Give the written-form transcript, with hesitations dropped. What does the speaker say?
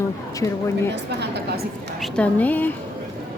Червоні штани.